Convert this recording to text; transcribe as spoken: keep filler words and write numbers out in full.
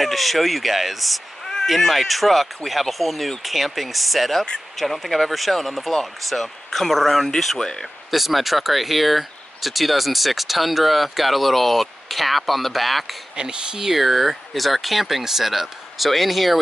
To show you guys, in my truck, we have a whole new camping setup, which I don't think I've ever shown on the vlog. So come around this way. This is my truck right here. It's a two thousand six Tundra. Got a little cap on the back, and here is our camping setup. So in here